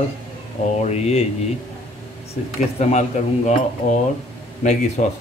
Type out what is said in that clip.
और ये जी सिरके इस्तेमाल करूँगा और मैगी सॉस।